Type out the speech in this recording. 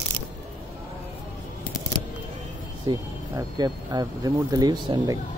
See, I've removed the leaves and